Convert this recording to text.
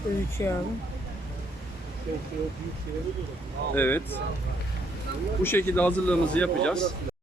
Gözüküyor abi. Evet. Bu şekilde hazırlığımızı yapacağız.